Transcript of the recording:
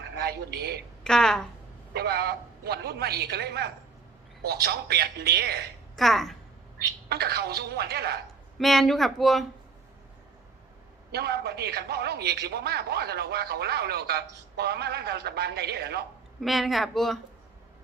มาอยู่ดี ค่ะ แต่ว่างวดรุ่นมาอีกก็เลยมาออก28เด้ ค่ะ มันก็เข้าสู่งวดเด้ล่ะ แม่นอยู่ค่ะปู่ ยังว่าบัดนี้คันบ่เอาลงอีกสิบ่มาบ่ซั่นดอกว่าเขาเล่าแล้วก็บ่มารัฐบาลได้เด้ล่ะเนาะ แม่นค่ะปู่